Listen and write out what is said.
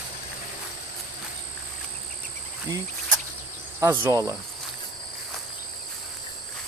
E azola.